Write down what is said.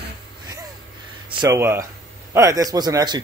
So, all right, this wasn't actually